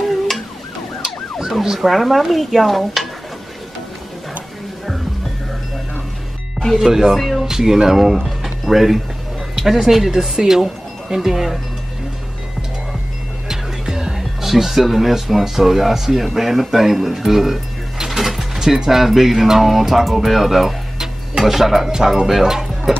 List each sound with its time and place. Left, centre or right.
1.6 s speech: centre
6.8 s speech: centre
13.5 s music: centre
14.4 s speech: centre